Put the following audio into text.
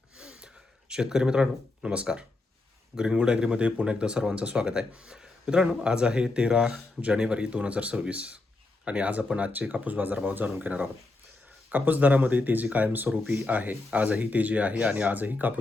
शेतकरी मित्रांनो, नमस्कार. ग्रीनवूड ॲग्रीमध्ये पुन्हा एकदा सर्वांचं स्वागत आहे. मित्रांनो, आज आहे 13 जानेवारी 2026 आणि आज आपण आजचे कापूस बाजारभाव जाणून घेणार आहोत. कापूस दरामध्ये तेजी कायमस्वरूपी आहे. आजही तेजी आहे आणि आजही कापूस.